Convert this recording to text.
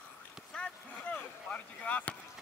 Para de graça.